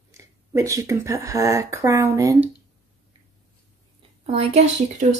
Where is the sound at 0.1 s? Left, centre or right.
Centre.